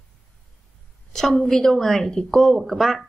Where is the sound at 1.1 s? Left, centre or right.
Centre.